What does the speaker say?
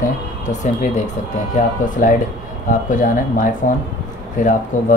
हैं तो सिंपली देख सकते हैं कि आपको स्लाइड आपको जाना है my phone, फिर आपको।